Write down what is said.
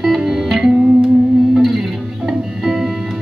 (no speech)